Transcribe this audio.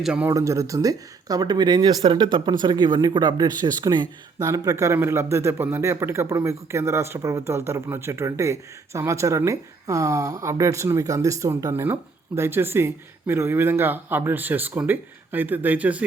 జమ అవడం జరుగుతుంది. కాబట్టి మీరు ఏం చేస్తారంటే తప్పనిసరిగా ఇవన్నీ కూడా అప్డేట్స్ చేసుకుని దాని ప్రకారం మీరు లబ్ధి అయితే పొందండి. ఎప్పటికప్పుడు మీకు కేంద్ర రాష్ట్ర ప్రభుత్వాల తరపున వచ్చేటువంటి సమాచారాన్ని, అప్డేట్స్ను మీకు అందిస్తూ ఉంటాను నేను. దయచేసి మీరు ఈ విధంగా అప్డేట్స్ చేసుకోండి. అయితే దయచేసి.